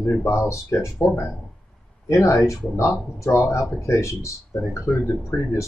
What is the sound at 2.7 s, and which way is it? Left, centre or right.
Speech, left.